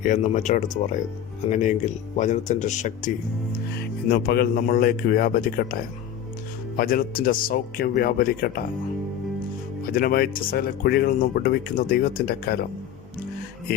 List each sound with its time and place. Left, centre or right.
0.0 s speech: left
3.5 s speech: left
9.8 s speech: left